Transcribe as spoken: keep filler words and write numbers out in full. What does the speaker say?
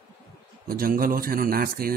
તો જંગલો છે એનો નાશ કરીને.